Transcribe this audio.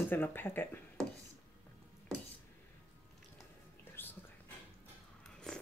In a packet. They're so good.